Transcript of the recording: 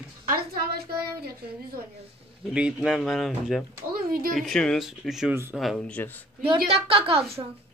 Artık sen başka oynamayacaksınız. Biz oynuyoruz. Yürü git lan, ben oynayacağım. Oğlum video Üçümüz oynayacağız. 4 dakika kaldı şu an.